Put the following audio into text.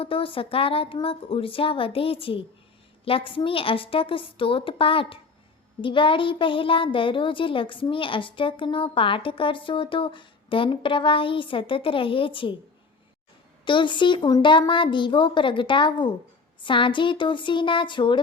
તો સકારાત્મક ઉર્જા વધે છે. લક્ષ્મી અષ્ટક સ્તોત્ર પાઠ. દિવાળી પહેલાં દરરોજ લક્ષ્મી અષ્ટકનો પાઠ કરશો તો ધન પ્રવાહી સતત રહે છે. તુલસી કુંડામાં દીવો પ્રગટાવવો. સાંજે તુલસીના છોડ.